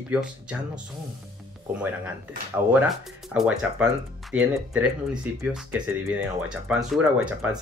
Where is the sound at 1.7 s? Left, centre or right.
Centre.